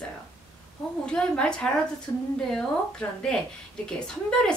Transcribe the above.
우리 아이 말 잘 알아듣는데요. 그런데 이렇게 선별해서.